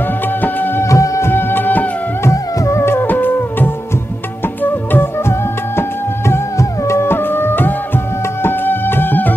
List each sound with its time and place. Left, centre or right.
0.4 s music: left
0.8 s music: left
1.2 s music: left
2.3 s music: left
4.9 s music: left
6.6 s music: left
7.0 s music: left